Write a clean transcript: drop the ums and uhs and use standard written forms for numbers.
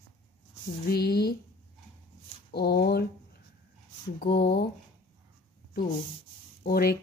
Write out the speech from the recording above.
We all go to, और एक।